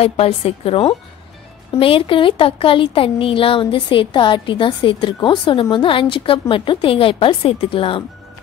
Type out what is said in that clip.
பால் சேர்க்குறோம். நம்ம ஏற்கனவே தக்காளி தண்ணிலாம் வந்து சேர்த்து ஆட்டி தான் சேர்த்துருக்கோம். ஸோ நம்ம வந்து 5 கப் மட்டும் தேங்காய் பால் சேர்த்துக்கலாம்.